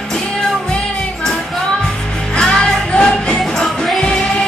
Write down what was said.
Here winning my thoughts, I'm looking for freedom.